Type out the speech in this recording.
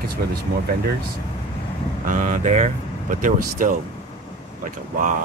Where there's more vendors there, but there was still like a lot.